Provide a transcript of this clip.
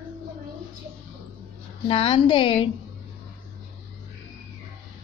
Nanded.